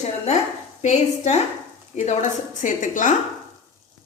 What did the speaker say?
இருந்த பேஸ்ட்டை இதோட சேர்த்துக்கலாம்.